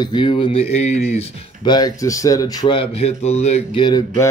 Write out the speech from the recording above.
You in the 80s. Back to set a trap, hit the lick, get it back.